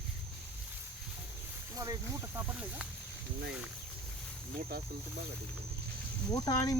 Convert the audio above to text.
तुम्हाला एक मोठं सापडलंय का? नाही, मोठं असेल तर बघा तिकडे. मोठा आणि.